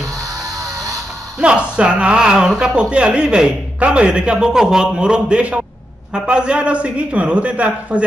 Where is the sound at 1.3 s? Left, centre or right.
Centre.